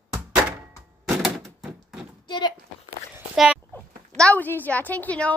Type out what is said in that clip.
Did it. That was easy. I think you know.